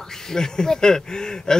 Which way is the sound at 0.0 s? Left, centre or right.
Centre.